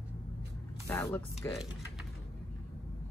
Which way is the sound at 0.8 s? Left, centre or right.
Centre.